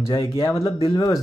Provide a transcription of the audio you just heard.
Enjoy किया, मतलब दिल में बस।